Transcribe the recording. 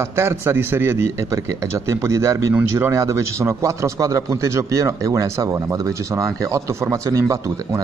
La terza di Serie D, e perché è già tempo di derby in un girone A dove ci sono 4 squadre a punteggio pieno e una è il Savona, ma dove ci sono anche 8 formazioni imbattute, una